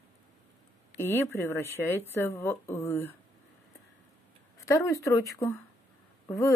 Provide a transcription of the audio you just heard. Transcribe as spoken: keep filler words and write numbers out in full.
И превращается в «ы». Вторую строчку. В.